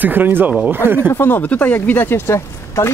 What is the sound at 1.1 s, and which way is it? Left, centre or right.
Speech, left.